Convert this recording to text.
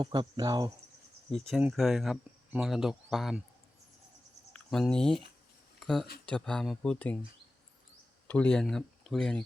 พบกับเรา อีกเช่นเคยครับ มรดกฟาร์ม วันนี้ ก็จะพามาพูดถึง ทุเรียนครับ ทุเรียน